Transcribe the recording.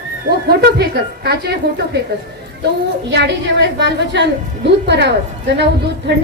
वो होटो फेकच, काचे होटो फेकच। तो याडी जे वेळेस बालबच्चान दूध परावच, जना वो दूध थंड।